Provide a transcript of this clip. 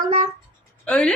Öyle.